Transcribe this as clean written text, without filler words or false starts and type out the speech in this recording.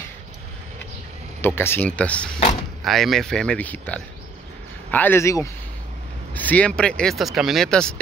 Tocacintas AMFM digital. Ah, les digo, siempre estas camionetas.